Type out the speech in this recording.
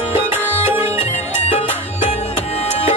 (no speech)